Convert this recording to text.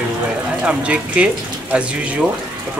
Well. I am JK, as usual.